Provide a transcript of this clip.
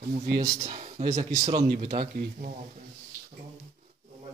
Mówi, jest jakiś schron niby, tak? I No, to jest schron.